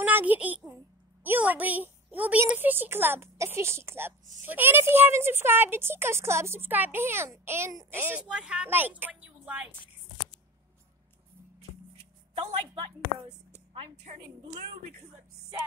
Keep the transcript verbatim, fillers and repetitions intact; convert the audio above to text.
Not get eaten. You will be you will be in the fishy club. The fishy club. And if you haven't subscribed to Tico's Club, subscribe to him. And and This is what happens like. when you like. The like button goes. I'm turning blue because I'm sad.